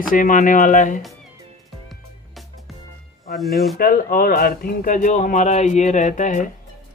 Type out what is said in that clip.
Same आने वाला है। और न्यूट्रल और अर्थिंग का जो हमारा ये रहता है।